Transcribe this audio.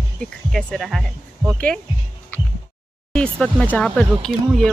दिख कैसे रहा है। ओके, इस वक्त मैं जहाँ पर रुकी हूँ ये